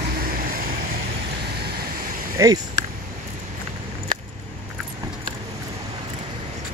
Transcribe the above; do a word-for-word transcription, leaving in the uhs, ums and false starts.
Ace.